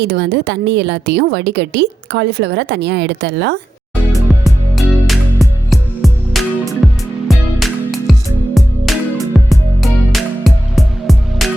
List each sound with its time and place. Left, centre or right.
0.0 s a woman's voice: right
4.1 s music: centre